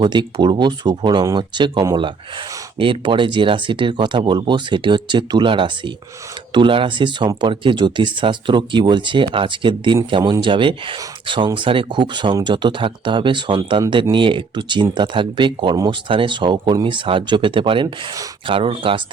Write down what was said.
দিক পূর্ব, শুভ রং হচ্ছে কমলা। এরপরে যে রাশিটির কথা বলবো সেটি হচ্ছে তুলা রাশি। তুলা রাশির সম্পর্কে জ্যোতিষশাস্ত্র কি বলছে, আজকের দিন কেমন যাবে? সংসারে খুব সংযত থাকতে হবে, সন্তানদের নিয়ে একটু চিন্তা থাকবে, কর্মস্থানে সহকর্মীর সাহায্য পেতে পারেন, কারোর কাছ।